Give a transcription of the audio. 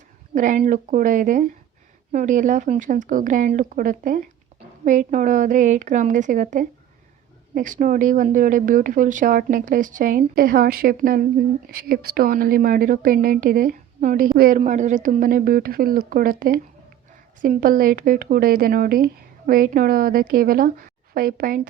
Grand look ಕೂಡ ಇದೆ ನೋಡಿ. ಎಲ್ಲ ಫಂಕ್ಷನ್ಸ್ಗೂ ಗ್ರ್ಯಾಂಡ್ ಲುಕ್ ಕೊಡುತ್ತೆ. ವೆಯ್ಟ್ ನೋಡೋದಾದರೆ 8 ಗ್ರಾಮ್ಗೆ ಸಿಗುತ್ತೆ. ನೆಕ್ಸ್ಟ್ ನೋಡಿ, ಒಂದು ವೇಳೆ beautiful short necklace chain, heart ಶೇಪ್ನಲ್ಲಿ shape ಸ್ಟೋನಲ್ಲಿ ಮಾಡಿರೋ ಪೆಂಡೆಂಟ್ ಇದೆ ನೋಡಿ. ವೇರ್ ಮಾಡಿದ್ರೆ ತುಂಬಾ ಬ್ಯೂಟಿಫುಲ್ ಲುಕ್ ಕೊಡುತ್ತೆ. Simple light weight ಕೂಡ ಇದೆ ನೋಡಿ. ವೆಯ್ಟ್ ನೋಡೋದಾದ್ರೆ ಕೇವಲ 5.